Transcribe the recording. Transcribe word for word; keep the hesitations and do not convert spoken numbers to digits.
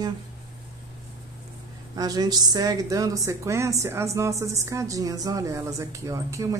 A gente segue dando sequência às nossas escadinhas, olha elas aqui, ó. Aqui uma